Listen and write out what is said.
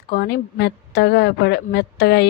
కొని మెత్తగా.